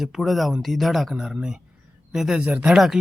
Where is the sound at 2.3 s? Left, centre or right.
Right.